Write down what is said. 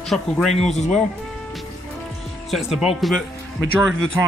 Tropical granules as well. So that's the bulk of it. Majority of the time.